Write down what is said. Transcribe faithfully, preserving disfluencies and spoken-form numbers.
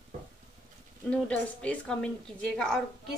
Noodles, please comment कीजिएगा। और किस।